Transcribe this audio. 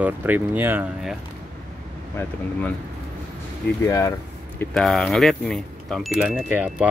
Door trimnya ya. Nah teman-teman, jadi biar kita ngeliat nih tampilannya kayak apa.